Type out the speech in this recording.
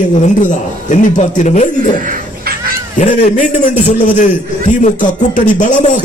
வென்றுதான் எண்ணி பார்த்திட வேண்டும். எனவே மீண்டும் என்று சொல்லுவது, திமுக கூட்டணி பலமாக.